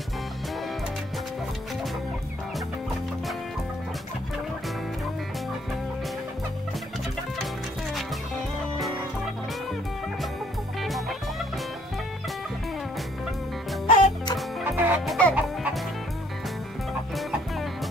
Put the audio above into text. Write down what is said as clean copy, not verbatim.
(no speech)